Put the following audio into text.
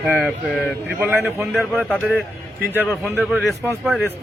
999-এ phone দেওয়ার পরে তাদের 3-4 বার ফোন দেওয়ার পরে রেসপন্স পায়।